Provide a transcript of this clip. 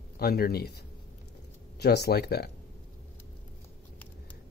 underneath, just like that.